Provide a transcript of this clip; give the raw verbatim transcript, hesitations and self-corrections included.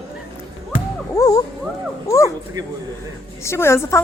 오, 오. 어떻게 보여줘야 돼? 쉬고 연습한.